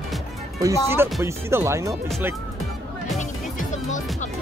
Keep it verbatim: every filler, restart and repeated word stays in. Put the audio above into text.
But you see the but you see the lineup? It's like I think this is the most popular.